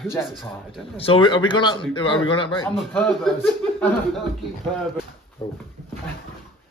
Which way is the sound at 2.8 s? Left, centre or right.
Centre.